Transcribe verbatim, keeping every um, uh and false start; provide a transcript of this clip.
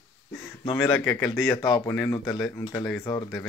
No, mira que aquel día estaba poniendo un, tele, un televisor de